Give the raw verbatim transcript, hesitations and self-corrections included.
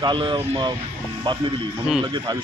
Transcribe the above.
काल म, बातमी दिली म्हणून लगेच हा.